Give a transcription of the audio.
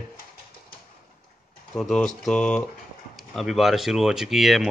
तो दोस्तों अभी बारिश शुरू हो चुकी है।